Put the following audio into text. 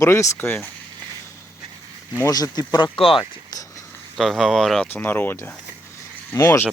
Брызгаю. Может, и прокатит, как говорят в народе. Може.